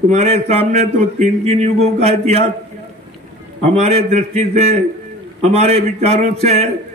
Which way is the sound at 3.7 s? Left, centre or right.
Right.